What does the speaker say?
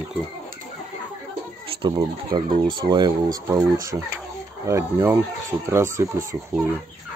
чтобы как бы усваивалось получше. А днем с утра сыплю сухую.